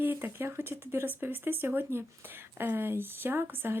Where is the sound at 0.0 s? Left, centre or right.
Right.